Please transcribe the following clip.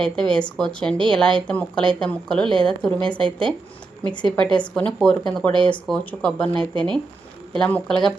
అయితే వేసుకోవచ్చండి. ఇలా అయితే ముక్కలు అయితే ముక్కలు, లేదా తురిమేసి అయితే మిక్సీ పట్టేసుకొని కూర కింద కూడా వేసుకోవచ్చు కొబ్బరిని అయితేని. ఇలా ముక్కలుగా.